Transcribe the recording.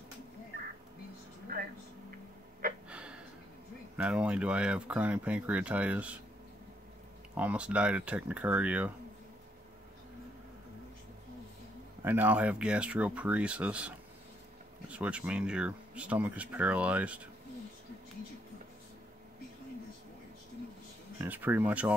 Not only do I have chronic pancreatitis, almost died of tachycardia, I now have gastroparesis, which means your stomach is paralyzed. And it's pretty much all.